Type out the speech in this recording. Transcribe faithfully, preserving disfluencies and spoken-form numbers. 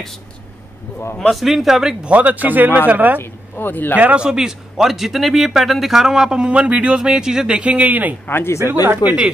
Muslin fabric बहुत अच्छी cell में चल रहा है, ग्यारह सौ बीस। और जितने भी ये पैटर्न दिखा रहा हूँ आप अमूमन वीडियोस में ये चीजें देखेंगे ही नहीं। हाँ जी सर, बिल्कुल हटके।